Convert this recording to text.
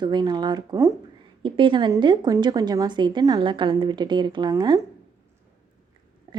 சுவை நல்லாயிருக்கும். இப்போ இதை வந்து கொஞ்சம் கொஞ்சமாக சேர்த்து நல்லா கலந்து விட்டுட்டே இருக்கலாங்க.